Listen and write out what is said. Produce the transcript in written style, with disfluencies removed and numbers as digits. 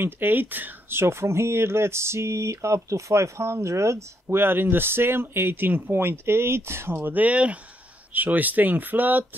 So from here, let's see, up to 500. We are in the same 18.8 over there. So it's staying flat.